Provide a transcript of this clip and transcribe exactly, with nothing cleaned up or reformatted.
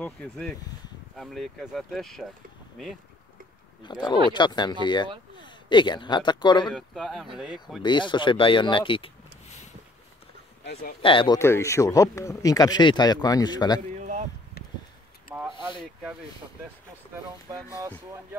Izék emlékezetesek? Mi? Igen. Hát a ló csak nem hülye. Igen, hát akkor Bejött a emlék, hogy biztos, hogy bejön nekik. El volt ő is jól, hopp, inkább sétálj, akkor anyus vele. Már elég kevés a tesztoszteron benne, azt mondja.